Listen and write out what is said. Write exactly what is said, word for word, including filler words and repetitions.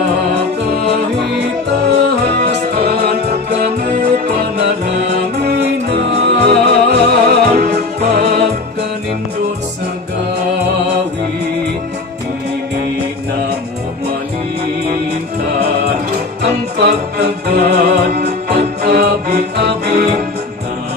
Kahitasan kamo panalanginan, pagkanindot sa gawi, dili na mo malimtan ang pagtagad, pag-abi-abi.